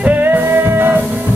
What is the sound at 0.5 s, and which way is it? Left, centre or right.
Music, right.